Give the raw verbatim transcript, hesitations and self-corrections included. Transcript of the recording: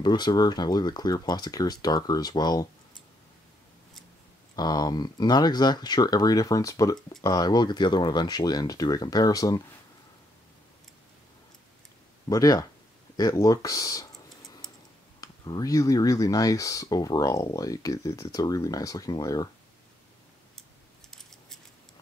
Booster version. I believe the clear plastic here is darker as well. Um, not exactly sure every difference, but uh, I will get the other one eventually and do a comparison. But yeah, it looks really, really nice overall. Like, it, it, it's a really nice looking layer.